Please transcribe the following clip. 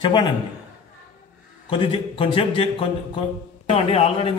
చెప్పండి అండి. కొంచెంసేపు అండి ఆల్రెడీ.